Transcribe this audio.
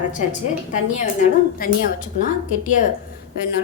அரைச்சாச்சு. தண்ணியாக வேணாலும் தண்ணியாக வச்சுக்கலாம், கெட்டியாக வேணாலும்.